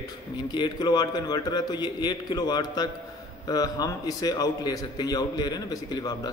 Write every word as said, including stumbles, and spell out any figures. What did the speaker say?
Mean की eight kilo watt का inverter है, तो ये eight kilo watt तक हम इसे आउट ले सकते हैं। ये आउट ले रहे हैं ना बेसिकली वापडा।